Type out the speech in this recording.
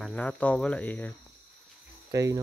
Lá to với lại cây nó.